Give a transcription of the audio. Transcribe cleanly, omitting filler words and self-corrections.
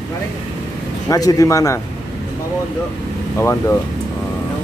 Ngaji di mana? Pawondo. Pawondo. Oh.